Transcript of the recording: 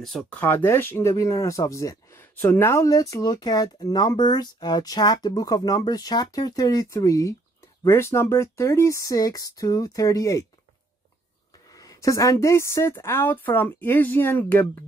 So Kadesh in the wilderness of Zin. So now let's look at Numbers, book of Numbers, chapter 33, verse number 36 to 38. It says, and they set out from Ezion